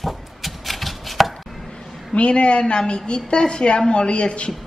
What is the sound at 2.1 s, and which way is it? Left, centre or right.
A woman's voice, left.